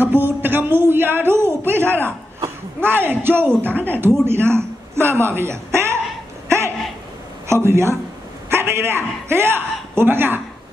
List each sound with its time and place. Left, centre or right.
0.0 s a woman's voice: right
7.4 s speech: right